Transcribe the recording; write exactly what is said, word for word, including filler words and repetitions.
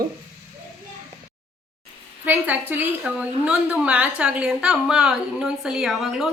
Friends, actually ಇನ್ನೊಂದು match ಆಗಲಿ ಅಂತ ಅಮ್ಮ ಇನ್ನೊಂದ್ಸಲಿ ಯಾವಾಗಲೂ.